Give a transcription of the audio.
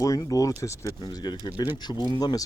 Boyunu doğru tespit etmemiz gerekiyor. Benim çubuğumda mesela.